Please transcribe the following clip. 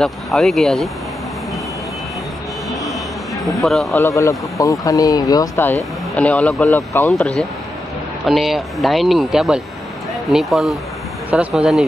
આવી ગયા છે. ઉપર અલગ અલગ પંખાની વ્યવસ્થા છે અને અલગ અલગ કાઉન્ટર છે અને ડાઇનિંગ ટેબલની પણ સરસ મજાની.